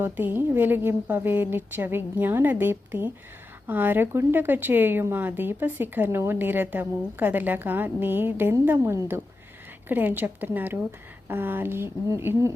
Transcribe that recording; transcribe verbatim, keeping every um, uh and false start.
జ్యోతి వెలిగింపవే నిత్య విజ్ఞాన దీప్తి ఆరకుండక చేయుమా దీపశిఖను నిరతము కదలక నీడెంద ముందు. ఇక్కడ ఏం చెప్తున్నారు?